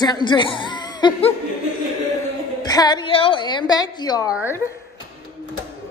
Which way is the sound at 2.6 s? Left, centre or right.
Centre.